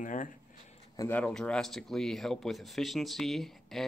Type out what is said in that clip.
There, and that'll drastically help with efficiency.